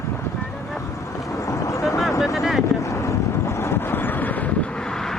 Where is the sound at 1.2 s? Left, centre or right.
Left.